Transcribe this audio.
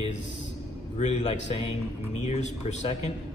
Is really like saying meters per second.